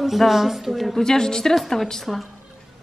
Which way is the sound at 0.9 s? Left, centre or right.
Centre.